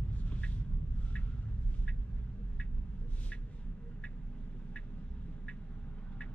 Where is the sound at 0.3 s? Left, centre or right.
Left.